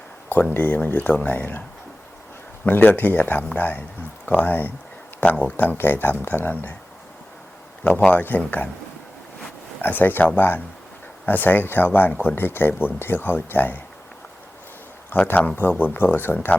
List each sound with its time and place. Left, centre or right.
0.5 s speech: left
2.6 s speech: left
8.4 s speech: left
9.8 s speech: left
15.1 s speech: left